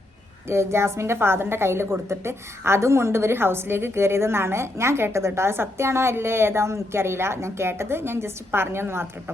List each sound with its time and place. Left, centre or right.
0.4 s a woman's voice: right